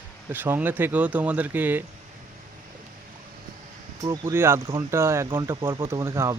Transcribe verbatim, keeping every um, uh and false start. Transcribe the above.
তো সঙ্গে থেকেও তোমাদেরকে পুরোপুরি আধ ঘন্টা এক ঘন্টা পর পর তোমাদেরকে।